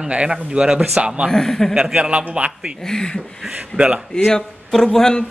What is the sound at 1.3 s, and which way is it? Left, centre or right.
Speech, centre.